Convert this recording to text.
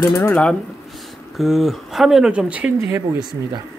그러면은 그 화면을 좀 체인지 해 보겠습니다.